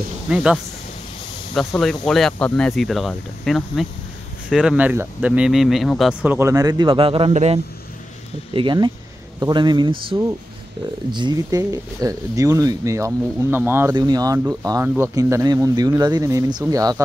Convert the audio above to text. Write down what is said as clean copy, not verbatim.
මේ ගස්වල එක කොළයක්වත් නෑ සීතල කාලෙට. පේනවද මේ සේරම මැරිලා. දැන් මෙහෙම ගස්වල කොළ මැරෙද්දි වගා කරන්න බෑනේ. ඒ කියන්නේ එතකොට මේ මිනිස්සු ජීවිතේ දියුණු මේ උන්න මාර දියුණු ආණ්ඩුවක් හින්දා නෙමෙයි මුන් දියුණුලා තියෙන්නේ. මේ මිනිස්සුන්ගේ.